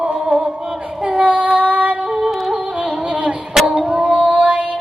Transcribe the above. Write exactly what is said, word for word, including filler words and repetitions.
กหลาน อวย